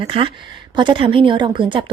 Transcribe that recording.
นะคะ เพราะจะทำให้เนื้อรองพื้นจับ